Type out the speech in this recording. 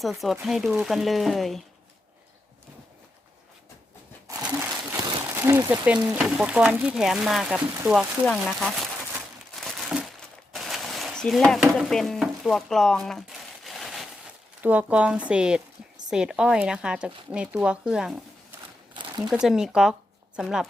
สดๆให้ดูกันเลย นี่จะเป็นอุปกรณ์ที่แถมมากับตัวเครื่องนะคะ ชิ้นแรกก็จะเป็นตัวกรองนะ ตัวกรองเศษอ้อยนะคะ จากในตัวเครื่อง นี่ก็จะมีก๊อกสำหรับ